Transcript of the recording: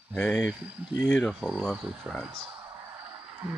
Hey, beautiful, lovely friends.